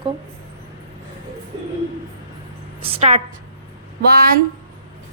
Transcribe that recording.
Start. 1.